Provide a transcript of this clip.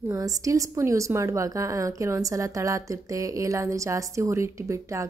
Steel spoon use ಮಾಡುವಾಗ ಕೆಲವೊಂದು ಸಲ ತಳ ಹತ್ತಿರುತ್ತೆ, ಇಲ್ಲ ಅಂದರೆ ಜಾಸ್ತಿ ಹುರಿ ಇಟ್ಟುಬಿಟ್ಟು.